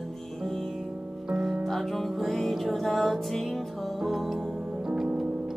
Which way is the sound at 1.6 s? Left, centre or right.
Centre.